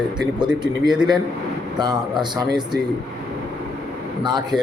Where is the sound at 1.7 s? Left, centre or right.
Centre.